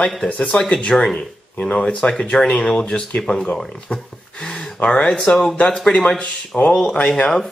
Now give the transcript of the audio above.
Like this. It's like a journey, you know, it's like a journey and it will just keep on going. All right, so that's pretty much all I have.